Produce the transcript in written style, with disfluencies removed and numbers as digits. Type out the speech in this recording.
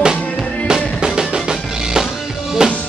Quererme.